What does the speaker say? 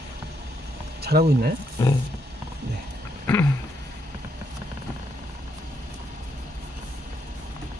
잘하고 있나요? 네. 네.